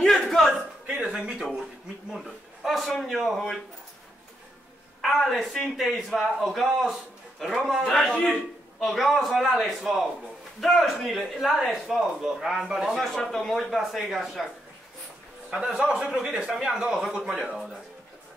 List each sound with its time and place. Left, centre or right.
0.0 s a sound: centre
0.8 s a sound: centre
2.1 s a man's voice: centre
5.0 s a man's voice: centre
7.9 s a man's voice: centre
8.7 s a man's voice: centre
13.0 s a man's voice: centre
16.1 s a man's voice: centre